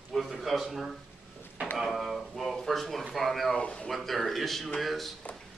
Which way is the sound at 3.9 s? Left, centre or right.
Centre.